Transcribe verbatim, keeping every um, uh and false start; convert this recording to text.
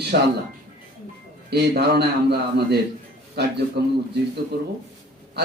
ইনশাআল্লাহ এই ধারণায় আমরা আমাদের কার্যক্রম উজ্জীবিত করব।